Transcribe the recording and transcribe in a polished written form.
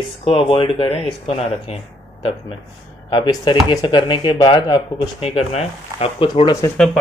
इसको अवॉइड करें, इसको ना रखें टब में। आप इस तरीके से करने के बाद आपको कुछ नहीं करना है, आपको थोड़ा सा इसमें।